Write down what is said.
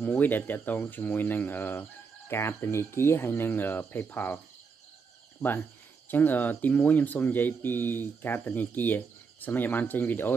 មួយដែលតាក់ទងជាមួយនឹងកាតធនាគារហើយនិង PayPal។ បាទអញ្ចឹងទី1ខ្ញុំសូមនិយាយពីកាតធនាគារ។ សម័យបានចេញវីដេអូ។